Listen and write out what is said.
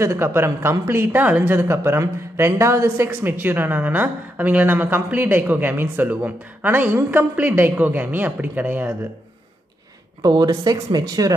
அழிஞ்சதுக்கப்புறம், கம்ப்ளீட்டாக அழிஞ்சதுக்கப்புறம் ரெண்டாவது sex mature ஆனாங்கன்னா அவங்கள நம்ம கம்ப்ளீட் டைகோகேமின்னு சொல்லுவோம். ஆனால் இன்கம்ப்ளீட் டைகோகேமி அப்படி கிடையாது. இப்போ ஒரு செக்ஸ் மெச்சூர்